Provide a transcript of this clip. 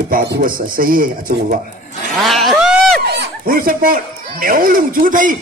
Kipa thu asei e, achung uva. Full support. Neo lung chu thei.